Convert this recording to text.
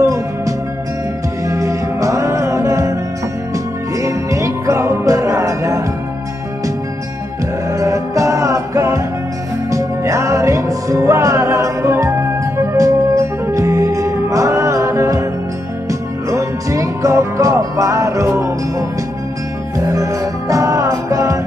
Di mana kini kau berada? Tetapkah nyaring suaramu? Di mana runcing kokoh paruhmu? Tetapkah?